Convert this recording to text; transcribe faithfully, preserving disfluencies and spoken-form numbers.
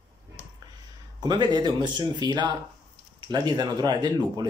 Come vedete ho messo in fila la dieta naturale del lupo, le